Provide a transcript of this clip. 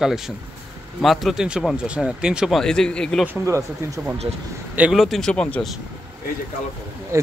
Collection মাত্র 350। হ্যাঁ 350। এই যে এগুলো সুন্দর আছে 350, এগুলো 350। এই যে কালো। এই।